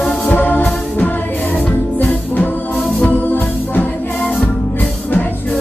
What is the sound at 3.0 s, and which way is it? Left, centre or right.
Music, left.